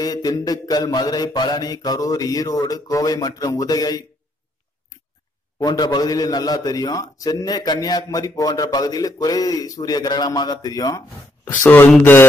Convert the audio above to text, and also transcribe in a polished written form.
திண்டுக்கல், மதுரை, பழனி, கரூர், ஈரோடு, கோவை மற்றும் உதகை போன்ற பகுதிகளில் நல்லா தெரியும். சென்னை, கன்னியாகுமரி போன்ற பகுதிகளில் குறை சூரிய கிரகணமாக தெரியும். ஸோ இந்த